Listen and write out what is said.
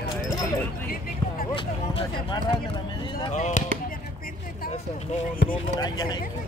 Una chamarra de la medida. No, eso no.